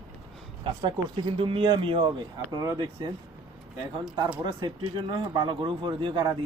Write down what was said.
কাজটা করছি কিন্তু মিয়া মিয়া হবে, আপনারা দেখছেন। এখন তারপরে সেফটির জন্য ভালো করে উপরে দিয়ে গাড়া দিয়ে।